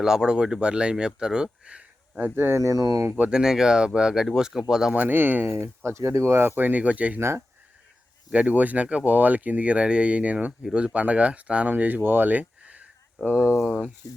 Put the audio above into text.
లోపల కొట్టి బర్రెలు అవి మేపుతారు. అయితే నేను పొద్దున్నే గడ్డి కోసుకొని పోదామని పచ్చిగడ్డి కోయనీకి వచ్చేసిన. గడ్డి కోసినాక పోవాలి కిందికి రెడీ అయ్యి. నేను ఈరోజు పండగ, స్నానం చేసి పోవాలి.